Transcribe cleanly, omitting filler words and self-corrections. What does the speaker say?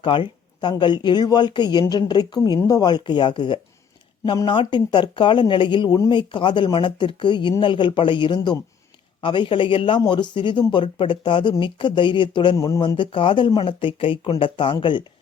தங்கள் இல்வாழ்க்கை என்றென்றைக்கும் இன்ப வாழ்க்கையாகுக. நம் நாட்டின் தற்கால நிலையில் உண்மை காதல் மணத்திற்கு இன்னல்கள் பல இருந்தும் அவைகளையெல்லாம் ஒரு சிறிதும் பொருட்படுத்தாது மிக்க தைரியத்துடன் முன்வந்து காதல் மணத்தை கை கொண்ட தாங்கள்.